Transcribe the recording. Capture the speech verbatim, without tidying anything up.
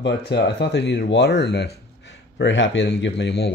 But uh, I thought they needed water, and I'm very happy I didn't give them any more.